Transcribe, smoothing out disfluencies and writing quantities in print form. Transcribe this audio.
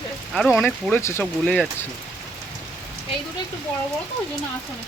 আরো অনেক পড়েছে, সব গলে যাচ্ছে। এই দুটো একটু বড় বড় তো, ওই জন্য আসো।